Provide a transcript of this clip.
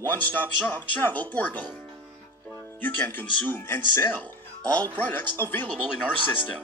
One-stop shop travel portal. You can consume and sell all products available in our system.